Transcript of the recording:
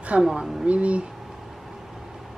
Come on, really?